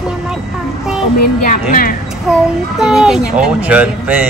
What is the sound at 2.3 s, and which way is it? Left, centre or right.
Speech, centre.